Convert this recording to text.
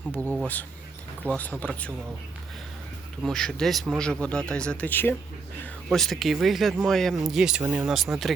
Було у вас класно працювало. Тому що десь може вода та й затече. Ось такий вигляд має. Є вони у нас на три.